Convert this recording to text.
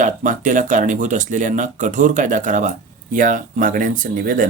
आत्महत्येला कारणीभूत असलेल्यांना कठोर कायदा करावा या मागण्यांचं निवेदन.